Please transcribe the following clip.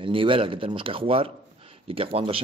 El nivel al que tenemos que jugar y que jugando.